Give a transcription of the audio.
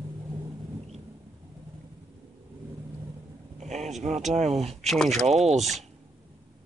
It's about time we change holes.